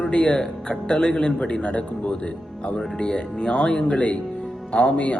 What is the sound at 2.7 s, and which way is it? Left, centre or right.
Speech, left.